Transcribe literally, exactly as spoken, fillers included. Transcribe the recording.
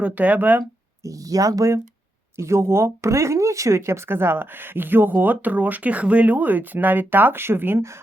Про тебе якби його пригнічують, я б сказала, його трошки хвилюють, навіть так, що він.